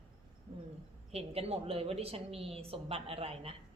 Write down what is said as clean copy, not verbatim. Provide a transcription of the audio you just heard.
เห็นกันหมดเลยว่าดิฉันมีสมบัติอะไรนะ